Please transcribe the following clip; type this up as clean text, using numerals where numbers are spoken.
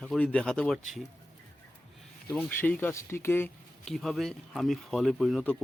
আশা করি দেখাতে পারছি। এবং সেই গাছটিকে কিভাবে আমি ফলে পরিণত।